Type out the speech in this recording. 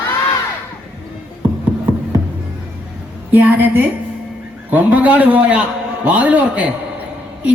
யாரது? കൊമ്പങ്കാട് പോയ വാതിലോർക്കേ.